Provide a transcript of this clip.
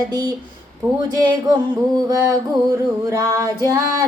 ಪೂಜೆಗೊಂಬುವ Gururaja.